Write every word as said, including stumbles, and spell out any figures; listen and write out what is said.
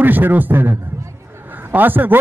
Ուրիշ հերոսներ են։ Ասեմ,